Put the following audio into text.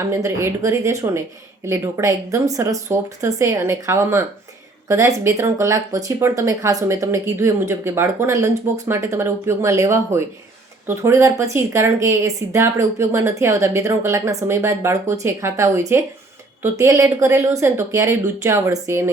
આમની અંદર એડ કરી દેશો ને એટલે ઢોકળા એકદમ સરસ સોફ્ટ થશે અને ખાવામાં કદાચ 2-3 કલાક પછી પણ તમે ખાશો. મેં તમને કીધું એ મુજબ કે બાળકોના લંચ બોક્સ માટે તમારે ઉપયોગમાં લેવા હોય તો થોડી વાર પછી, કારણ કે એ સીધા આપણે ઉપયોગમાં નથી આવતા, 2-3 કલાકના સમય બાદ બાળકો છે ખાતા હોય છે, તો તેલ એડ કરેલું હશે ને તો ક્યારેય ડૂચા વળશે નહીં.